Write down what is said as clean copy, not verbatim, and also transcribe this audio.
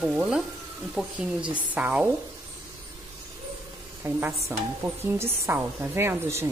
Cebola, um pouquinho de sal. Tá embaçando. Um pouquinho de sal, tá vendo, gente?